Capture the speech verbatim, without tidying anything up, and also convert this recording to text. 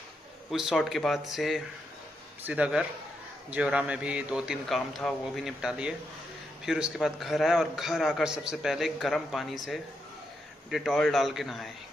उस शॉट के बाद से सीधा घर, जेवरा में भी दो तीन काम था वो भी निपटा लिए। फिर उसके बाद घर आए और घर आकर सबसे पहले गर्म पानी से डिटॉल डाल के नहाए।